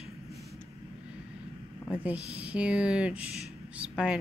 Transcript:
With a huge spider.